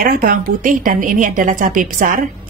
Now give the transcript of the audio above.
Merah, bawang putih, dan ini adalah cabai besar.